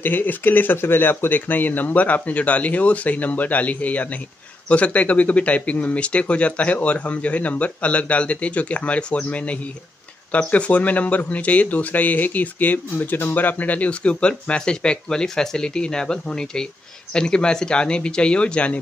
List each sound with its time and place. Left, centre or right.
0.0 s speech: left